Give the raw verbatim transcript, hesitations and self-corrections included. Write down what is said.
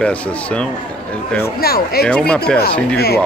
Peças são? É, é, Não, é, é uma peça individual.